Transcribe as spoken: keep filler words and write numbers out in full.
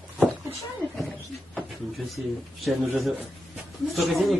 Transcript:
Печально, конечно. Ничего себе. Печально уже. Столько денег.